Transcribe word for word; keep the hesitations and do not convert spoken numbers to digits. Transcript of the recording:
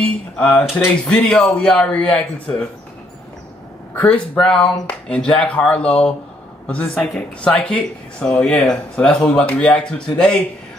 Uh, today's video, we are reacting to Chris Brown and Jack Harlow. What's this? Psychic. Psychic. So yeah, so that's what we about to react to today.